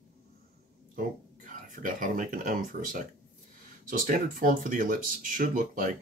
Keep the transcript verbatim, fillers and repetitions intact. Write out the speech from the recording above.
Oh, God, I forgot how to make an M for a sec. So standard form for the ellipse should look like